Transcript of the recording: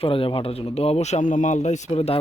করা যায় ভাটার জন্য। তো অবশ্যই আমরা মালটা স্পটে।